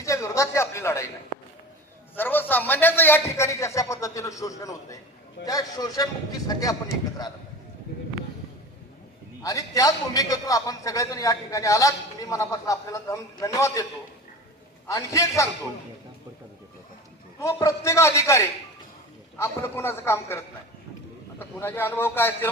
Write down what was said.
विरोधातली आपली लढाई नाही. सर्वसामान्यांचं या ठिकाणी जशा पद्धतीनं शोषण होतंय, त्या शोषण मुक्तीसाठी आपण एकत्र आलं पाहिजे. आणि त्याच भूमिकेतून आपण सगळेजण या ठिकाणी आलात, मी मनापासून आपल्याला धन्यवाद देतो. आणखी एक सांगतो, तो प्रत्येक अधिकारी आपलं कुणाचं काम करत नाही. आता कुणाचे अनुभव काय असतील?